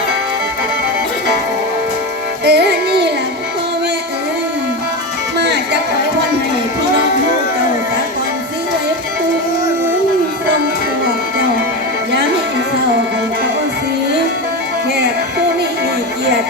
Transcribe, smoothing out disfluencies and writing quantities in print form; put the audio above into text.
เออนี่ล่ะพ่อแม่เอ๋ย มาจากอวยพรให้พี่น้องเฮาเจ้าสากรสิไว้คุณสมพวกเจ้าอย่ามีเศร้าให้เขาสี แขกผู้มีเกียรติ